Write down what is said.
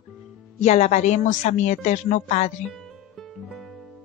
y alabaremos a mi eterno Padre.